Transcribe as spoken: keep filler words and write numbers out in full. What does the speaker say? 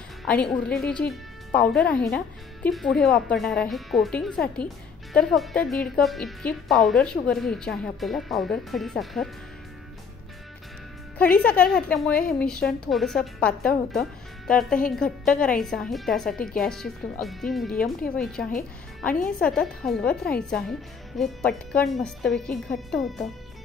आणि उरलेली जी पावडर आहे ना ती पुढे वापरणार आहे कोटिंगसाठी. तर फक्त दीड कप इतकी पावडर शुगर घ्यायची आहे आपल्याला, पावडर खडीसाखर. खडीसाखर घातल्यामुळे हे मिश्रण थोडंसं पातळ होतं. तर आता हे घट्ट करायचं आहे, त्यासाठी गॅसची फ्लेम अगदी मीडियम ठेवायची आहे आणि हे सतत हलवत राहायचं आहे. हे पटकन मस्तपैकी घट्ट होतं.